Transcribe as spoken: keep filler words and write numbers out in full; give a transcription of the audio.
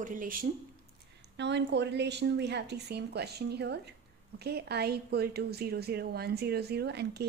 Correlation. Now in correlation we have the same question here. Okay, I equal to zero zero one zero zero and k.